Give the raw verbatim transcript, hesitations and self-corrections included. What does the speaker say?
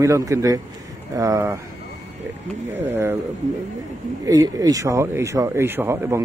মিলন কেন্দ্রে এই এই শহর এই শহর এই শহর এবং।